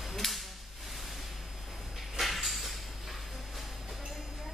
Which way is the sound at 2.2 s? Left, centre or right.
Centre.